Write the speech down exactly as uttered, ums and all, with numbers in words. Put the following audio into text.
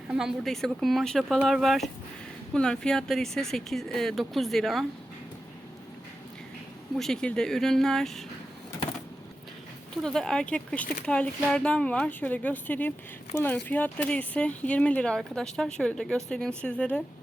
Hemen burada ise bakın maşrapalar var. Bunların fiyatları ise sekiz, dokuz lira. Bu şekilde ürünler. Burada da erkek kışlık terliklerden var. Şöyle göstereyim. Bunların fiyatları ise yirmi lira arkadaşlar. Şöyle de göstereyim sizlere.